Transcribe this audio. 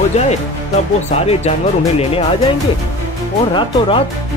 हो जाए तब वो सारे जानवर उन्हें लेने आ जाएंगे और रातों रात।